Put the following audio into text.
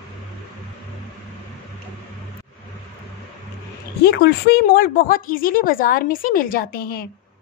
ये कुल्फ़ी मोल्ड बहुत इजीली बाज़ार में से मिल जाते हैं।